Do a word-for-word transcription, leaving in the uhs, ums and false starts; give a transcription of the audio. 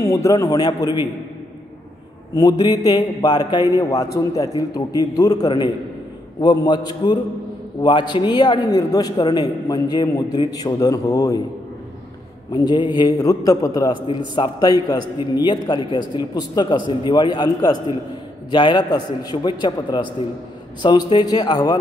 मुद्रण होण्यापूर्वी मुद्रिते बारकाईने वाचून त्यातील त्रुटी दूर करणे व मजकूर वाचनीय आणि निर्दोष करणे म्हणजे मुद्रित शोधन होय. म्हणजे हे वृत्तपत्र असतील, साप्ताहिक असतील, नियतकालिके असतील, पुस्तक असतील, दिवाळी अंक असतील, जाहिरात असेल, शुभेच्छापत्र असतील, संस्थेचे अहवाल.